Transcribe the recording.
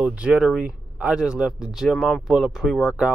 Jittery. I just left the gym. I'm full of pre-workout.